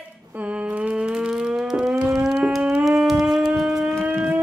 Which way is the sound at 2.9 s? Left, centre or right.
Centre.